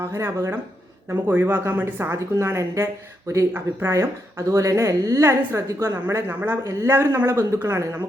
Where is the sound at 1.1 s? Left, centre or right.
Right.